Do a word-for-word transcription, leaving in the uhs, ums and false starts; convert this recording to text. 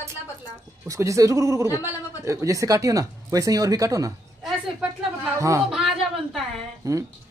पतला पतला। उसको जैसे रुको रुको रुको रुको, जैसे काटी हो ना वैसे ही और भी काटो ना, ऐसे पतला पतला। हाँ। वो भाजा बनता है। हम्म।